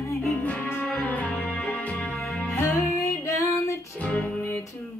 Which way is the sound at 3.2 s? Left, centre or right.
Left.